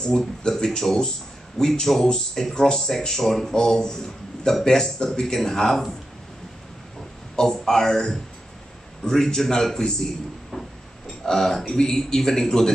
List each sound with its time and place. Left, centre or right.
0.0 s speech: centre
7.3 s speech: centre
10.5 s a sound: centre
11.2 s speech: centre